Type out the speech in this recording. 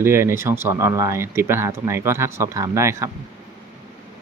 รื่อยๆในช่องสอนออนไลน์ ติดปัญหาตรงไหนก็ทักสอบถามได้ครับ